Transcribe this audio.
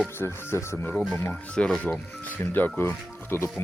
Хлопці, все ми робимо, все разом. Всім дякую, хто допомагає.